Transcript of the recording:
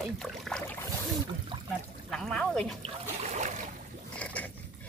Nè, nặng máu rồi.